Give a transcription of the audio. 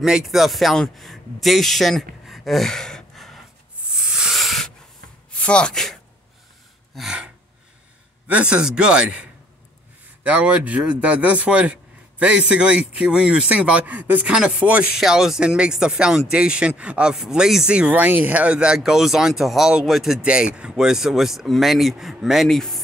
Make the foundation. Fuck. This is good. This would basically, when you think about it, this kind of foreshadows and makes the foundation of lazy writing that goes on to Hollywood today with many, many.